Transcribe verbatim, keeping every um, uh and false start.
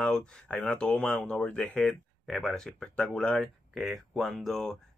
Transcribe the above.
Out. Hay una toma, un over the head, que me pareció espectacular, que es cuando